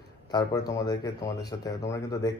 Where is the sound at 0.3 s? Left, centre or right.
Centre.